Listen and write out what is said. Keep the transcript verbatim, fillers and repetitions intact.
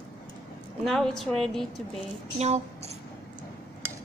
Now it's ready to bake. No.